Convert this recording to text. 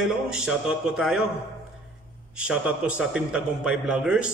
Hello, shoutout po tayo. Shoutout po sa Team Tagumpay Vloggers.